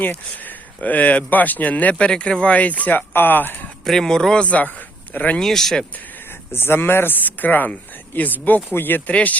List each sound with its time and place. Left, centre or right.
0.0 s speech: left
2.0 s speech: centre
3.1 s speech: left
3.8 s speech: centre
4.4 s speech: left
5.4 s speech: centre
6.5 s speech: left
9.0 s speech: left